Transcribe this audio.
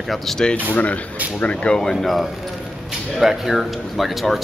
Check out the stage. We're gonna go and back here with my guitar.